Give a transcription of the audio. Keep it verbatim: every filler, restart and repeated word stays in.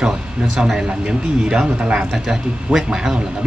Rồi nên sau này là những cái gì đó người ta làm, ta chỉ quét mã thôi là ta.